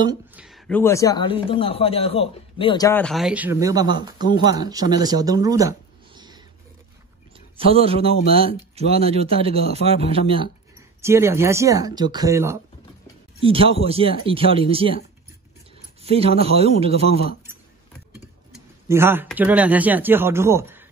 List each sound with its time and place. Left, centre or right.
0.0 s speech: centre
7.5 s a man's voice: centre
11.0 s speech: centre
16.0 s a man's voice: centre
18.9 s speech: centre